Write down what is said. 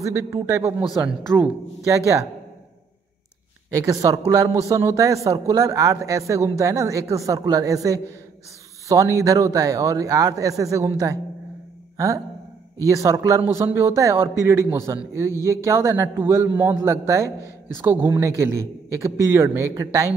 Exhibit two type of motion, true. क्या क्या? एक सर्कुलर मोशन होता है, सर्कुलर अर्थ ऐसे घूमता है ना, एक सर्कुलर ऐसे, सन इधर होता है और अर्थ ऐसे ऐसे घूमता है, हाँ, ये सर्कुलर मोशन भी होता है और पीरियडिक मोशन। ये क्या होता है ना, 12 मंथ लगता है इसको घूमने के लिए, एक पीरियड में, एक टाइम।